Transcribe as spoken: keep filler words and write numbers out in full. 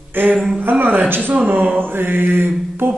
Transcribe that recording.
Ehm, allora ci sono eh,